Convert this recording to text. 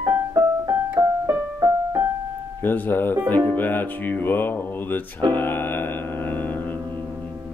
'Cause I think about you all the time.